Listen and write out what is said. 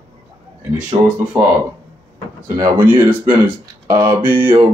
And they show us the Father. So now when you hear the spinners, I'll be